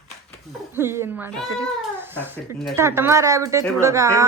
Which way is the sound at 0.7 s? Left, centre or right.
Centre.